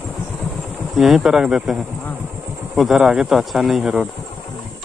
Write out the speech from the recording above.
यहीं पर रख देते हैं, उधर आगे तो अच्छा नहीं है रोड।